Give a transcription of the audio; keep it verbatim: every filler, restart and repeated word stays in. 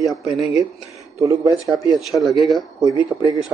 आप पहनेंगे तो लुक वाइज काफ़ी अच्छा लगेगा कोई भी कपड़े के साथ।